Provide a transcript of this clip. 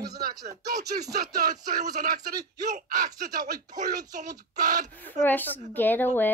Was an accident. Don't you sit there and say it was an accident! You don't accidentally pee on someone's bed! Fresh getaway.